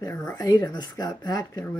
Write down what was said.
There were 8 of us got back there.